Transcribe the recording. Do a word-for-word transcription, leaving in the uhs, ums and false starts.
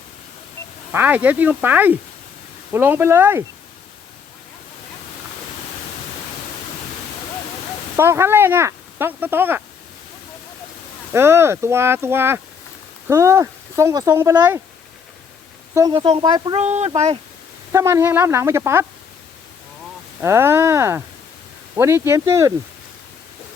ไปเจ๊จี้ลงไป ลงไปเลย ต่อคันเร่งอ่ะตอกตอกตอกอ่ะ เออ ตัวตัว คือส่งก็ส่งไปเลย ส่งก็ส่งไปปรืดไป ถ้ามันแห้งล้ำหลังมันจะปัด เออ วันนี้เจมส์จืน